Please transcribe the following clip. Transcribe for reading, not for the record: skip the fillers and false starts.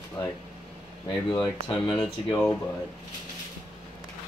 Like, maybe like 10 minutes ago, but.